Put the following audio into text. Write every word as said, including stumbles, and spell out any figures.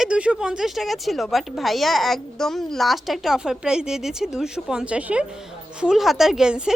দুশো পঞ্চাশ টাকা ছিল, বাট ভাইয়া একদম লাস্ট একটা অফার প্রাইস দিয়ে দিচ্ছে দুশো পঞ্চাশের ফুল হাতার গেঞ্জি।